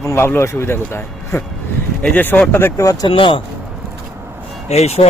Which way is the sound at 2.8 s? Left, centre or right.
Left.